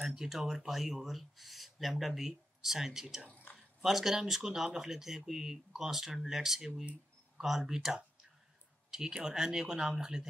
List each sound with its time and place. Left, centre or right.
0.0 s speech: centre
3.3 s a sound: left
3.5 s speech: centre